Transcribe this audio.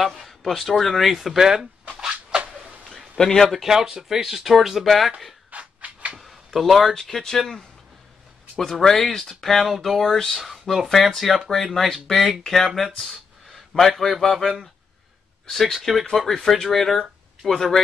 Plus storage underneath the bed. Then you have the couch that faces towards the back. The large kitchen with raised panel doors, little fancy upgrade, nice big cabinets, microwave oven, 6 cubic foot refrigerator with a